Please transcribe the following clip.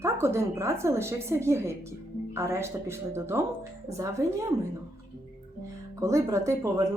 Так один брат залишився в Єгипті, а решта пішли додому за Веніамином. Коли брати повернулися,